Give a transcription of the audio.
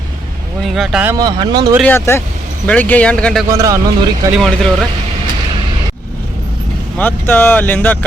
ಈಗ ಟೈಮ್ 11:30 ಆತ. ಬೆಳಿಗ್ಗೆ 8 ಗಂಟೆಗೆ ಬಂದ್ರೆ 11:30 ಖಾಲಿ ಮಾಡಿದ್ರು ಅವ್ರು. ಮತ್ತು ಅಲ್ಲಿಂದ.